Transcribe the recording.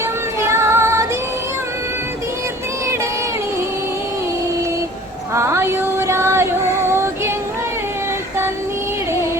വ്യാധിയും തീർത്തിടണേ, ആയുരാരോഗ്യങ്ങൾ തന്നിടണേ.